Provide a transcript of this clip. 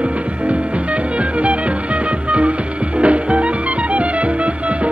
(no speech)